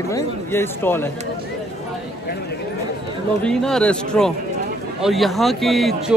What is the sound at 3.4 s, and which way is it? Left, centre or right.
A man's voice, centre.